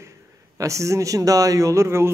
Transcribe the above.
Yani sizin için daha iyi olur ve